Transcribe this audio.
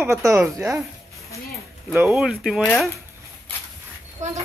Para todos, ya. Lo último ya.